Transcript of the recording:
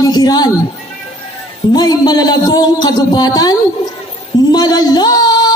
Kapaligiran. May malalagong kagubatan, malala.